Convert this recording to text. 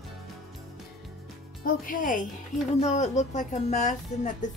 Okay, even though it looked like a mess and that this